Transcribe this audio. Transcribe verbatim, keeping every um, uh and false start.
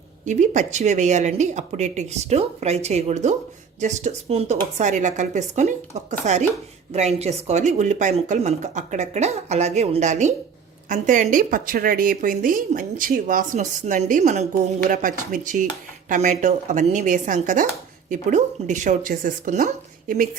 ఇవి పచ్చివే వేయాలండి, అప్పుడే టేస్ట్. ఫ్రై చేయకూడదు. జస్ట్ స్పూన్తో ఒకసారి ఇలా కలిపేసుకొని ఒక్కసారి గ్రైండ్ చేసుకోవాలి. ఉల్లిపాయ ముక్కలు మనకు అక్కడక్కడ అలాగే ఉండాలి. అంతే అండి, పచ్చడి రెడీ అయిపోయింది. మంచి వాసన వస్తుందండి. మనం గోంగూర, పచ్చిమిర్చి, టమాటో అవన్నీ వేసాం కదా. ఇప్పుడు డిష్ అవుట్ చేసేసుకుందాం. ఈ మిక్సీ.